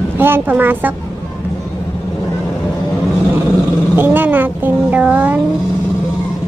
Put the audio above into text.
Ayan, pumasok. Tingnan natin doon.